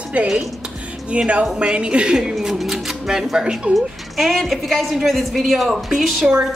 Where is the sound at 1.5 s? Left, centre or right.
Right.